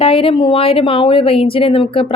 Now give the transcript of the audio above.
2000 3000 ആ ഒരു റേഞ്ചിനെ നമുക്ക്.